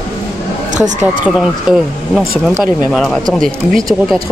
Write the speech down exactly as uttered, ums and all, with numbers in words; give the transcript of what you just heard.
treize quatre-vingts, euh, non, c'est même pas les mêmes. Alors attendez, huit euros quatre-vingt-dix.